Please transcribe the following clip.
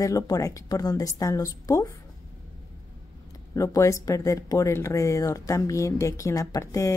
Por aquí por donde están los puff. Lo puedes perder por alrededor también de aquí en la parte